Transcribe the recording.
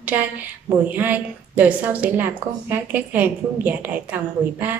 Trai. 12. Đời sau sẽ làm con gái các hàng vương giả đại thần. 13.